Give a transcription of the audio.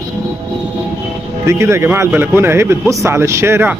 دي كده يا جماعة البلكونه اهي بتبص على الشارع.